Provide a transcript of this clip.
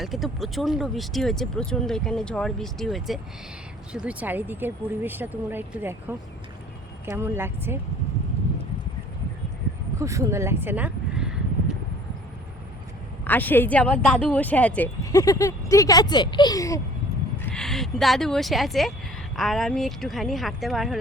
কালকে তো প্রচণ্ড বৃষ্টি হয়েছে, প্রচণ্ড এখানে ঝড় বৃষ্টি হয়েছে। শুধু চারিদিকের পরিবেশটা তোমরা একটু দেখো কেমন লাগছে, খুব সুন্দর লাগছে না? আর সেই যে আমার দাদু বসে আছে, ঠিক আছে, দাদু বসে আছে, আর আমি একটুখানি হাঁটতে বার হলাম।